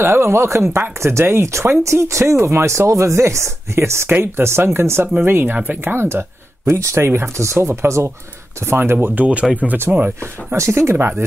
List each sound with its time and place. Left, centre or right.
0.0 s speech: right
5.9 s speech: right
6.7 s speech: right
7.1 s speech: right
10.2 s speech: right